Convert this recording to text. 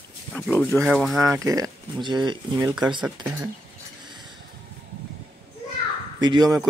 आप लोग जो है वहाँ आके मुझे ईमेल कर सकते हैं। वीडियो में।